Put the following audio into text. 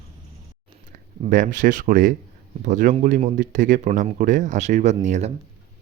ব্যায়াম শেষ করে বজরংবলী মন্দির থেকে প্রণাম করে আশীর্বাদ নিয়ে এলাম।